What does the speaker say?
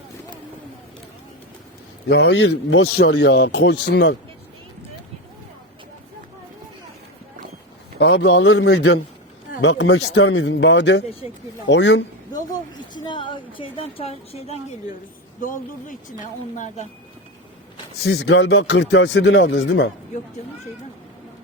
Ya hayır, boş ver ya, koysunlar. Abla alır mıydın? Bakmak ister miydin? Bade. Teşekkürler. Oyun. Dolu içine şeyden geliyoruz. Doldurdu içine onlardan. Siz galiba kırtasiyeden aldınız değil mi? Yok canım, şeyden.